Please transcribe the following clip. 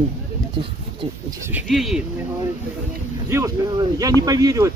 Где есть? Девушка, я не поверю.